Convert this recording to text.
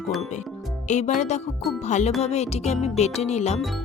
করবে। এইবারে দেখো খুব ভালোভাবে এটিকে আমি বেটে নিলাম।